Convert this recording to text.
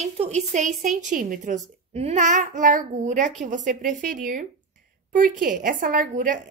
106 centímetros, na largura que você preferir, porque essa largura